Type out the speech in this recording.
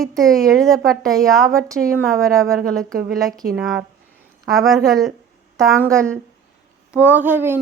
எழுதப்பட்ட யாவற்றையும் அவர் அவர்களுக்கு விளக்கினார். அவர்கள் தாங்கள் போக.